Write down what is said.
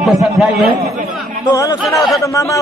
को समझाइए। तो हम लोग सुना था तो मामा।